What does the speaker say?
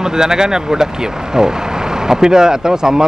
කොහොමද දැනගන්නේ? අපි පොඩ්ඩක් කියමු. ඔව්. අපිට ඇත්තටම සම්බන්ධ.